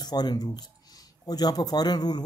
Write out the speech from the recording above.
Foreign rules. और जहाँ पर फॉरेन रूल।